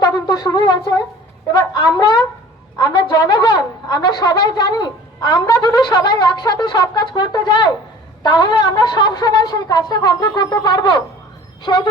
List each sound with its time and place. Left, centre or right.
0.0 s wind instrument: left
2.0 s a woman's voice: left
11.6 s speech: left